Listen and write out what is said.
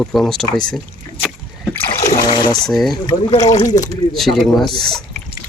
পোয়া মাছটা পাইছে। আর আছে শিলিং মাছ।